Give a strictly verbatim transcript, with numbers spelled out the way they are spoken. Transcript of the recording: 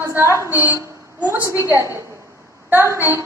मजाक में पूंछ भी कहते थे। तब मैं।